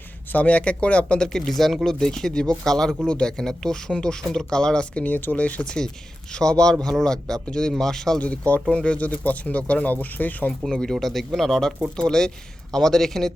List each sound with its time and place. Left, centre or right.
0.3 s speech: left
1.0 s speech: centre
5.0 s speech: left
5.6 s speech: centre
8.2 s speech: left
8.7 s speech: left
10.7 s speech: centre
11.0 s speech: centre